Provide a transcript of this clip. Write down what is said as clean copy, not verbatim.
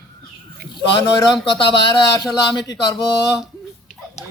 তখন ওইরকম কথা বাইরে আসলে আমি কি করব?